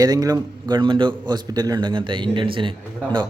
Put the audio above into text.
ഏതെങ്കിലും ഗവൺമെൻറ് ഹോസ്പിറ്റലിലുണ്ടോ ഇങ്ങനത്തെ ഇന്റേൺസിന് ഉണ്ടോ?